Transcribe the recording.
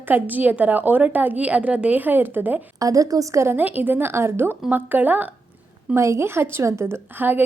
ಕಜ್ಜಿಯ ಥರ ಒರಟಾಗಿ ಅದರ ದೇಹ ಇರ್ತದೆ. ಅದಕ್ಕೋಸ್ಕರನೇ ಇದನ್ನು ಅರೆದು ಮಕ್ಕಳ ಮೈಗೆ ಹಚ್ಚುವಂಥದ್ದು. ಹಾಗಾಗಿ.